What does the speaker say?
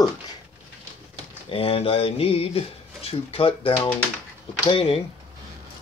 And I need to cut down the painting.